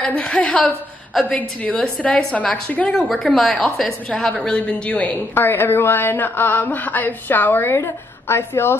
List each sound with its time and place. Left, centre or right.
0.0 s a woman's voice: centre
2.9 s a woman's voice: centre
4.3 s a woman's voice: centre
5.3 s speech: left